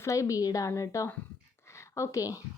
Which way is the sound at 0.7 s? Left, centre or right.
Left.